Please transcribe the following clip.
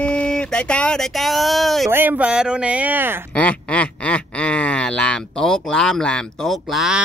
Đại ca ơi, đại ca ơi, tụi em về rồi nè. Làm tốt lắm, làm tốt lắm.